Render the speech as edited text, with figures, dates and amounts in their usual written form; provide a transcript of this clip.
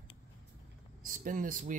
Spin this wheel.